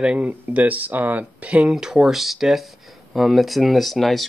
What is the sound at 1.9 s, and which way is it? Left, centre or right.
Speech, centre.